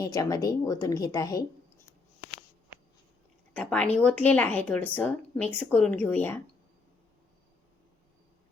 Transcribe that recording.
याच्यामध्ये ओतून घेत आहे. आता पाणी ओतलेलं आहे, थोडंसं मिक्स करून घेऊया.